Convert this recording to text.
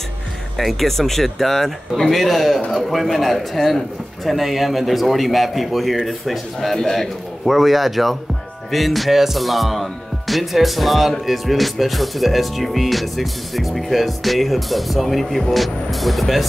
And get some shit done. We made an appointment at 10 a.m. and there's already mad people here. This place is mad packed. Where we at, Joe? Vin's Hair Salon. Vin's Hair Salon is really special to the SGV and the 626 because they hooked up so many people with the best.